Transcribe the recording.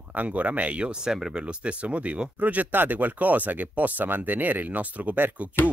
Ancora meglio, sempre per lo stesso motivo, progettate qualcosa che possa mantenere il nostro coperchio chiuso.